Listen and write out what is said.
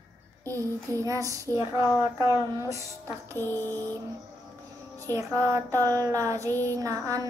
Ihdinas siratal mustaqim. Siratal ladzina.